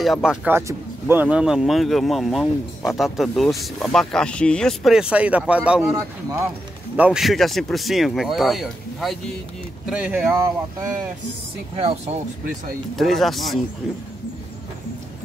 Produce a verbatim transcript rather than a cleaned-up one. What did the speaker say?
E abacate, banana, manga, mamão, batata doce, abacaxi. E os preços aí, dá pra dar um... Dá um chute assim pro cima, como é que tá? Aí, ó, vai de, de três reais até cinco reais só os preços aí. três a cinco, viu?